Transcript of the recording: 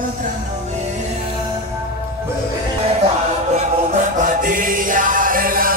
Otra novela.